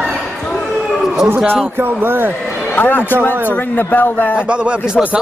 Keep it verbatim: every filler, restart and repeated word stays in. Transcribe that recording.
That was a two count there. I actually went to ring the bell there. And by the way, I've just worked out.